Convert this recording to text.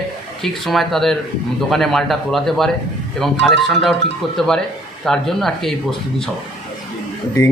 ঠিক সময় তাদের দোকানে মালটা তোলাতে পারে এবং কালেকশানটাও ঠিক করতে পারে, তার জন্য আজকে এই প্রস্তুতি সভা।